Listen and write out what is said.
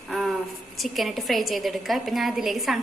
Chicken ഇട്ട് fry ചെയ്തെടുക്കുക. ഇപ്പം ഞാൻ ഇതിലേക്ക്.